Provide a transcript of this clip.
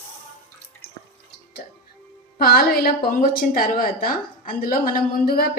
పాలు ఇలా పొంగొచ్చిన తర్వాత అందులో మనం ముందుగా